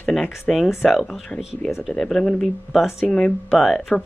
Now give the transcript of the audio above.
The next thing. So I'll try to keep you guys up to date, but I'm gonna be busting my butt for